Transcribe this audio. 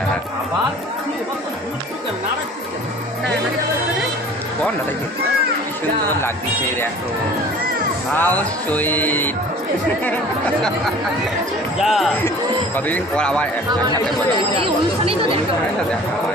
আবার কর না, তাই কি সুন্দর লাগছে দেখো, how sweet. কতদিন পর আবার একসাথে বলো। এই অনুষ্ঠানেই তো দেখা। অনুষ্ঠানে তো দেখা হয়।